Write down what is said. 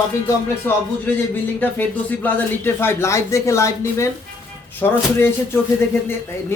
Shopping complex অপোজিটে যে বিল্ডিংটা, ফেরদৌসি প্লাজা, লিফটে 5। লাইভ দেখে লাইভ নেবেন, সরাসরি এসে চোখে দেখে।